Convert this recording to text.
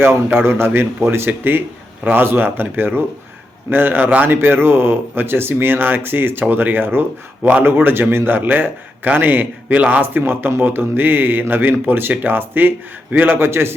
ఉంటాడు నవీన్ పోలిశెట్టి, రాజు అతని పేరు. రాణి పేరు వచ్చేసి మీనాక్షి చౌదరి గారు. వాళ్ళు కూడా జమీందారులే. కానీ వీళ్ళ ఆస్తి మొత్తం పోతుంది, నవీన్ పోలిశెట్టి ఆస్తి. వీళ్ళకి వచ్చేసి.